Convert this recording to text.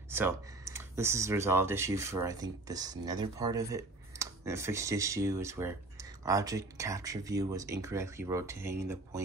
So this is a resolved issue for, I think, this another part of it. And the fixed issue is where object capture view was incorrectly rotating the point.